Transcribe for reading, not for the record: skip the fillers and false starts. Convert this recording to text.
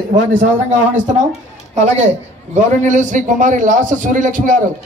వారిని సాదరంగా ఆహ్వానిస్తున్నాం. అలాగే గౌరవనీయులు శ్రీ కుమారి లాస సూర్యలక్ష్మి గారు.